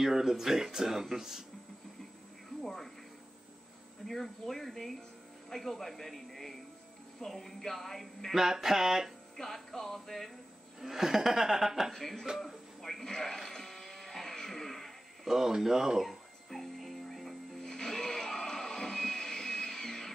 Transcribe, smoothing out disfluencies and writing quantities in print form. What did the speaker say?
You're the victims. Who are you? I'm your employer, Nate. I go by many names. Phone Guy, MatPat, Scott Cawthon. Chainsaw? Why, yeah. Actually, Oh no. It's my favorite.